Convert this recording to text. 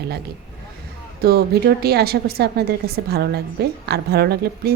লাগে। তো ভিডিওটি আশা করছি আপনাদের কাছে ভালো লাগবে, আর ভালো লাগলে প্লিজ।